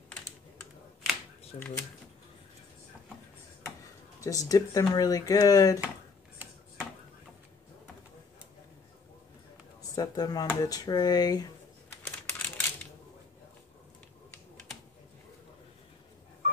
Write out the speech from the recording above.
So just dip them really good. Set them on the tray.